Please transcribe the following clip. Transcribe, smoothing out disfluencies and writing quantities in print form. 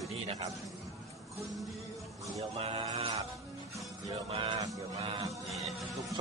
อยู่นี่นะครับ เยอะมาก เยอะมาก เยอะมากนี่ทุก